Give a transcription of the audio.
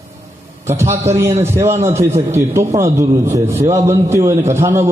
કથા કરી અને સેવા ન થઈ શકતી તો પણ અધૂરું છે. સેવા બનતી હોય અને કથા ન.